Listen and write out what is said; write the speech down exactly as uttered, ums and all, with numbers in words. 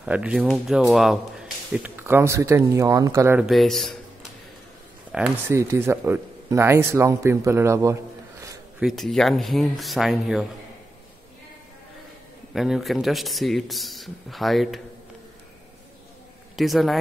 I removed the wow, it comes with a neon color base, and see, it is a nice long pimple rubber with Yanheng sign here, and you can just see its height. It is a nice.